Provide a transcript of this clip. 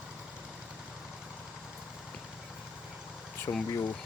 ชมวิว